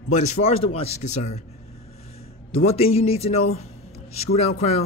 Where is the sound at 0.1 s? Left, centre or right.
Left.